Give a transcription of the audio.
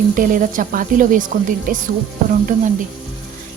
తింటే లేదా చపాతీలో వేసుకొని తింటే సూపర్ ఉంటుందండి.